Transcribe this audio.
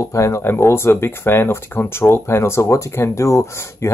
Panel. I'm also a big fan of the control panel. So what you can do, you